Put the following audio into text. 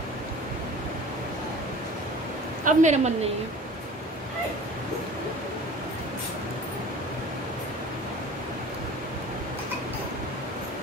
अब मेरा मन नहीं है।